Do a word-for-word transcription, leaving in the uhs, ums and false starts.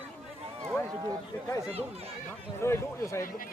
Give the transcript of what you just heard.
โอ้ยไปอยู่ใกล้ๆสะดุ้งเคยดุอยู่ใส่